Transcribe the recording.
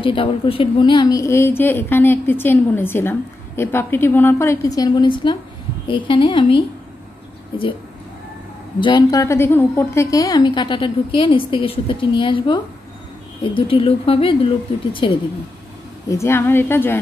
Double crochet বুনে আমি এই যে এখানে একটি চেন বুনেছিলাম, এই পাপড়িটি বোনার পর একটি চেন বুনেছিলাম, এইখানে আমি এই যে জয়েন করাটা দেখুন, উপর থেকে আমি কাঁটাটা ঢুকিয়ে নিচ থেকে সুতাটি নিয়ে আসবো, এই দুটি লুপ হবে, লুপ দুটি ছেড়ে দিব। এই যে আমার এটা জয়েন।